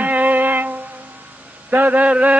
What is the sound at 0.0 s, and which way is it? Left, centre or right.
Music, right.